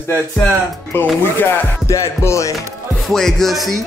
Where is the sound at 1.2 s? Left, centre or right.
Left.